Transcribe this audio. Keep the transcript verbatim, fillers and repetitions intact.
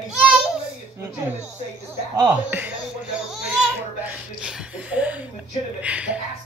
Already it's legitimate to say, is that Oh. better than anyone's ever played the quarterback position? It's already legitimate to ask.